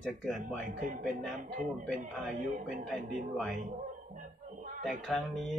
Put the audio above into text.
จะเกิดบ่อยขึ้นเป็นน้ำท่วมเป็นพายุเป็นแผ่นดินไหว แต่ครั้งนี้